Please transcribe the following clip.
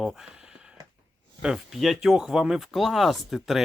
В п'ятьох вам і вкласти треба.